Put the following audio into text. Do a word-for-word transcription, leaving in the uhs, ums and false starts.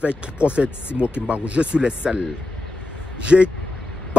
Avec prophète Simon Kimbangu, je suis le seul. J'ai